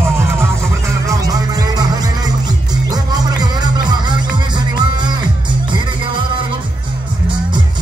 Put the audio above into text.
Fuerte el aplauso, Jaime Leiva, Jaime Leiva. Un hombre que viene a trabajar con ese animal. Miren qué bárbaro.